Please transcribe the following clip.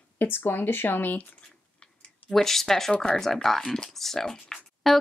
It's going to show me which special cards I've gotten. So.